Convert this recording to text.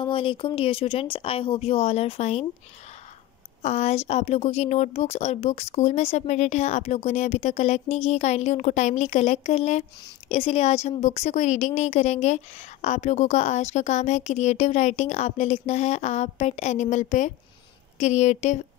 अस्सलामुअलैकुम dear students, I hope you all are fine. आज आप लोगों की नोटबुक्स और बुक्स स्कूल में सबमिटेड हैं, आप लोगों ने अभी तक कलेक्ट नहीं की, काइंडली उनको टाइमली कलेक्ट कर लें। इसीलिए आज हम बुक से कोई रीडिंग नहीं करेंगे। आप लोगों का आज का काम है क्रिएटिव राइटिंग। आपने लिखना है आप पेट एनिमल पे क्रिएटिव।